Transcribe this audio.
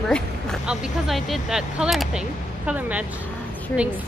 Oh, because I did that color thing, color match things.